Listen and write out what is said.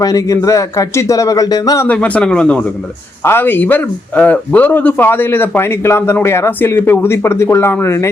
பயணிக்கின்ற கட்சி தலைவர்கள்ட்ட தான் அந்த விமர்சனங்கள் வந்து கொண்டிருக்கின்றது. ஆகவே இவர் வேறொரு பாதையில் இதை பயணிக்கலாம், தன்னுடைய அரசியல் இருப்பை உறுதிப்படுத்திக் கொள்ளலாம்.